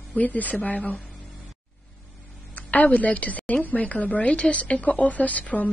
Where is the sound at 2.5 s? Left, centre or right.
Left.